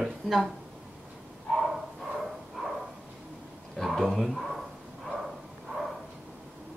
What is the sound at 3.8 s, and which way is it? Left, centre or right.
Speech, centre.